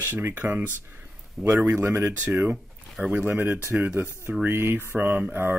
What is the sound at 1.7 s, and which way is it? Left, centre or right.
Speech, right.